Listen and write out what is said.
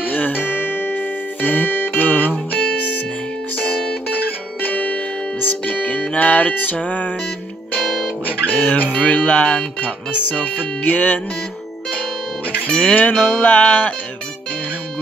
Yeah, think of snakes. I'm speaking out of turn with every line, caught myself again. Within a lie, everything.